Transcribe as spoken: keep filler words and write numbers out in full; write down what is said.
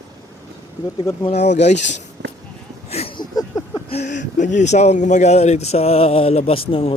Ikot-ikot muna ako, guys. Nag-iisa akong gumagala dito sa labas ng